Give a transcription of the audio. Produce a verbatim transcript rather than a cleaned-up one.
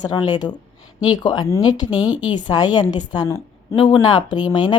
లేదు. నీకు అన్నిటినీ ఈ సాయి అందిస్తాను. నువ్వు నా ప్రియమైన.